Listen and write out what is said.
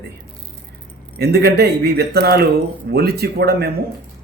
ఎందుకంటే ఇవి విత్తనాలు ఒలిచి కూడా మేము.